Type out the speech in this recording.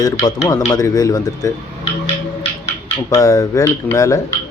எதிர்பார்த்தோமோ அந்த மாதிரி வேல் வந்துடுது. இப்போ வேலுக்கு மேலே.